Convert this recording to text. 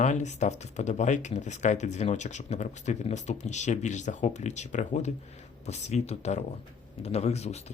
Ставте вподобайки, натискайте дзвіночок, щоб не пропустити наступні ще більш захоплюючі пригоди по світу Таро. До нових зустрічей!